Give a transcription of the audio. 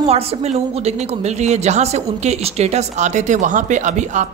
WhatsApp में लोगों को देखने को मिल रही है, जहां से उनके स्टेटस आते थे वहां पे अभी आप।